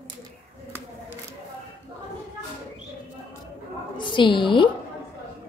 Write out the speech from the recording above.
C.